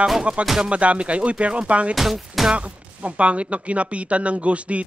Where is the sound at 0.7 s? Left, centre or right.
Right.